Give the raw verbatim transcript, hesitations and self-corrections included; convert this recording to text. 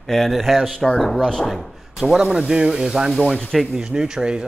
and it has started rusting. So what I'm gonna do is I'm going to take these new trays.